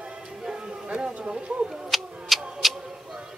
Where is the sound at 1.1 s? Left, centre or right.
Right.